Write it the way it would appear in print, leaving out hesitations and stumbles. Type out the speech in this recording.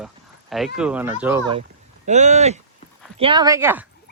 હાઈકું અને જો ભાઈ, એ ક્યાં ભાઈ, ક્યાં?